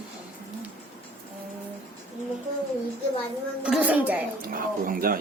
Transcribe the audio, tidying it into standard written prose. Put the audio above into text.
이게 마지막. 구로상자요. 아, 구상자.